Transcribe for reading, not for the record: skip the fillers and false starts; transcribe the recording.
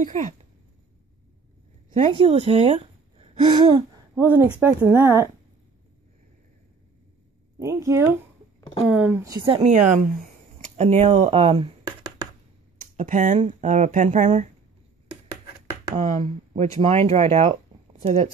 Crap. Thank you, Latea. Wasn't expecting that. Thank you. She sent me a nail, a pen primer, which mine dried out, so that's